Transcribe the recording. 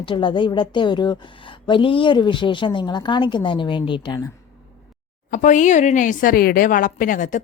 ഇവിടുത്തെ ഒരു വലിയൊരു വിശേഷം നിങ്ങളെ കാണിക്കുന്നതിന് വേണ്ടിയിട്ടാണ്. അപ്പോൾ ഈ ഒരു നഴ്സറിയുടെ വളപ്പിനകത്ത്